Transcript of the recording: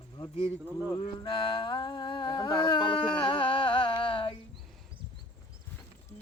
নদীর কূল নাই।